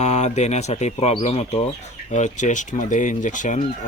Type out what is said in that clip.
देण्यासाठी प्रॉब्लेम होतो चेस्टमध्ये इंजेक्शन.